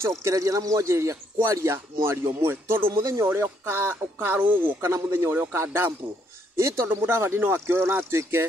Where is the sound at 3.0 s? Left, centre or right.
Right.